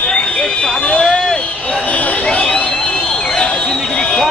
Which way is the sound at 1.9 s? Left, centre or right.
Left.